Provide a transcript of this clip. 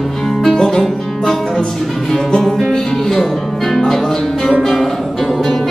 Como un pájaro sin nido, como un niño abandonado.